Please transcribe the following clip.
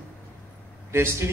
Destiny.